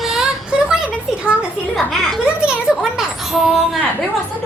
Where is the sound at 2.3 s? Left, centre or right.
Centre.